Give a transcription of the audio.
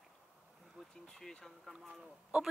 你不进去想干嘛喽？我不。